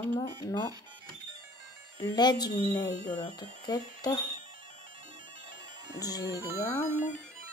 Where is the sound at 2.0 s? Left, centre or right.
Centre.